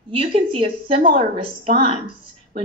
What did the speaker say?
You can see a similar response when